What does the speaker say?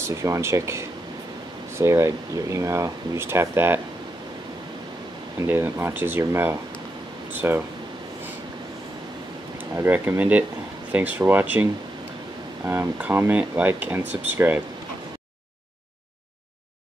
If you want to check, say like your email, you just tap that and then it launches your mail. So I'd recommend it. Thanks for watching. Comment, like, and subscribe.